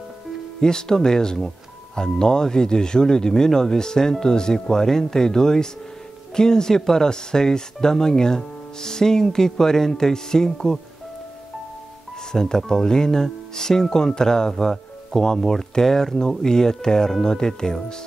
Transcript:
Isto mesmo, a 9 de julho de 1942, 15 para 6 da manhã, 5h45, Santa Paulina se encontrava com o amor terno e eterno de Deus.